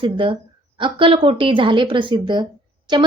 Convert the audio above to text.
सिद्ध, अक्कलकोटी झाले प्रसिद्ध.